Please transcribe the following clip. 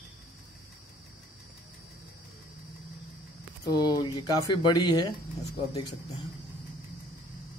तो ये काफ़ी बड़ी है, इसको आप देख सकते हैं।